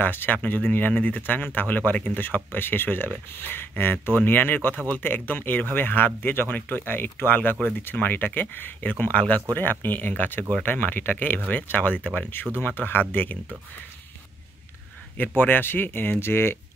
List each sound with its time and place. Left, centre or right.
0.0 s speech: left
15.1 s speech: left